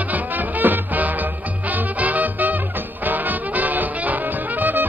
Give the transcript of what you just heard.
(no speech)